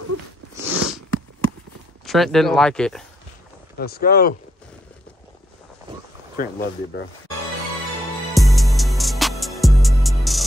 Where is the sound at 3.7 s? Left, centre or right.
Left.